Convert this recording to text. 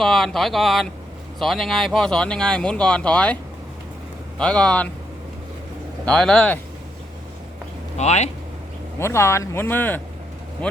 ก่อนถอยก่อน สอนยังไง พ่อสอนยังไง หมุนก่อนถอย ถอยก่อน ถอยเลย ถอย หมุนก่อน หมุนมือ